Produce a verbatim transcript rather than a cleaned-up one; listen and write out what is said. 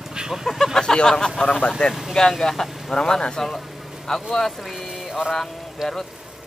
Asli orang orang Banten? Enggak, enggak. Orang mana sih? Kalau aku asli orang Garut.